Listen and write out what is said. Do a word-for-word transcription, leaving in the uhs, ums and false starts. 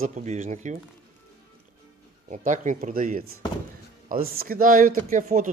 Запобіжників. Отак він продається. Але скидаю таке фото.